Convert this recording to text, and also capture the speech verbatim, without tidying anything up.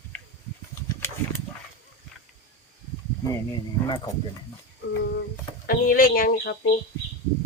นี่นี่นี่มาของตัวนี้ อืมอันนี้เลขยังนี่ครับปู